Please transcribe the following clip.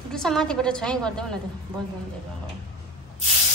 डुसा माथिबाट छ्वाइँ गरिदेऊ न, त्यो बन्द।